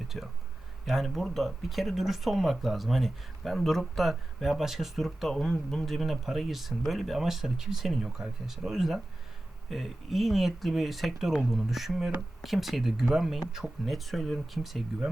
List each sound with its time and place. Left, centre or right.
0.1 s speech: centre